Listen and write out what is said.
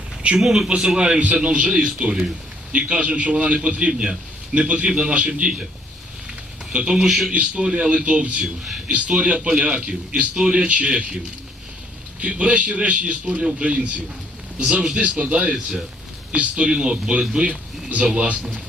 Чому ми посилаємося на лжеісторію і кажемо, що вона не потрібна нашим дітям? Та тому що історія литовців, історія поляків, історія чехів, врешті-решт історія українців завжди складається із сторінок боротьби за власну.